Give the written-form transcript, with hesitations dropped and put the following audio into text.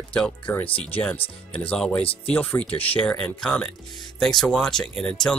Cryptocurrency Gems. And as always, feel free to share and comment. Thanks for watching, and until